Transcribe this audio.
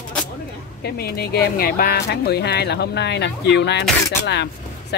Cái mini game ngày 3 tháng 12 là hôm nay nè, chiều nay anh Huy sẽ làm.